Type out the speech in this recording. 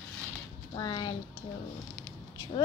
1, 2, 3.